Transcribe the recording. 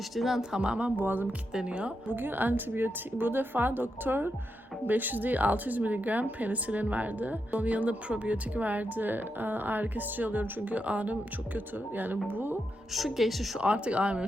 Şiştiğinden tamamen boğazım kilitleniyor. Bugün antibiyotik, bu defa doktor 500 değil 600 mg penisilin verdi. Onun yanında probiyotik verdi. Ağrı kesici alıyorum çünkü ağrım çok kötü. Yani bu şu geçti, şu artık ağrımıyor.